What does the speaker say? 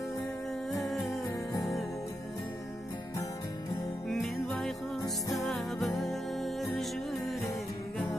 Мен байғұс та бір жүрек.